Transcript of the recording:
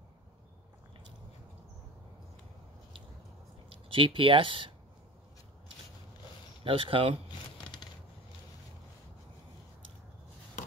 GPS, nose cone.